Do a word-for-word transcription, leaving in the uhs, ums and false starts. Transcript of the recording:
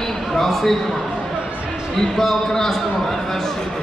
Балл синему. И балл красному.